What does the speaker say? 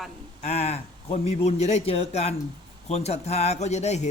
คนมีบุญจะได้เจอกัน คนศรัทธาก็จะได้เห็น